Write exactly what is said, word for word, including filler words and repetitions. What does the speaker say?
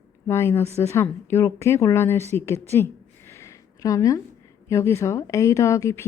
마이너스 삼 요렇게 골라낼 수 있겠지? 그러면 여기서 a 더하기 b.